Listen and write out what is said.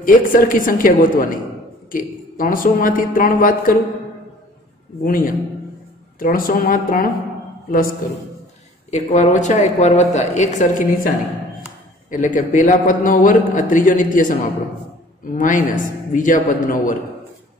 એક સરખી સંખ્યા ગોતવાની કે 300માંથી 3 બાદ કરું ગુણ્યા 300માં 3 પ્લસ કરું, એકવાર ઓછા એકવાર વત્તા, એક સરખી નિશાની, એટલે કે પહેલા પદનો વર્ગ, આ ત્રીજો નિત્યસમ આપણો, માઇનસ બીજા પદનો વર્ગ.